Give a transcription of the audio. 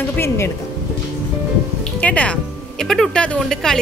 നമുക്ക് പിന്നെ എടുക്കാം കേട്ടാ. ഇപ്പൊ ടുട്ട അതുകൊണ്ട് കളി.